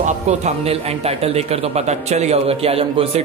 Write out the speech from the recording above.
आपको thumbnail and title देखकर तो पता चल गया होगा कि आज हम कौन से।